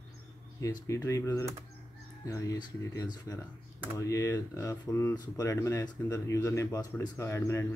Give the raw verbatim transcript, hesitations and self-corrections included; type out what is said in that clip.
ये स्पीड रही ब्रदर, ये इसकी डिटेल्स वगैरह। और ये full super admin है, इसके अंदर user name password इसका एडमिन एडमिन।